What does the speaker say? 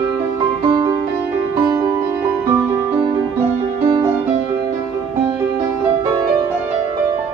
(no speech)